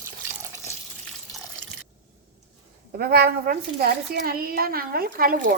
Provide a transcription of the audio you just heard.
இப்போ பாருங்கள் ஃப்ரெண்ட்ஸ், இந்த அரிசியை நல்லா நாங்கள் கழுவோம்.